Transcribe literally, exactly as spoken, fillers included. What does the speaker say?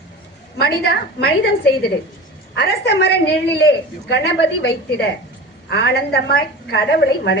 மனிதா மனிதம் செய்திடு, அரச மர நிழலிலே கணபதி வைத்திட, ஆனந்தமாய் கடவுளை வண.